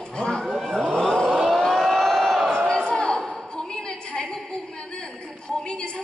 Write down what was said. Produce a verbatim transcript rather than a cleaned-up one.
그래서 범인을 잘못 뽑으면은 그 범인이.